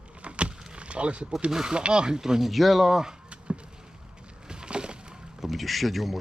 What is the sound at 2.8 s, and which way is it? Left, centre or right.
Speech, centre.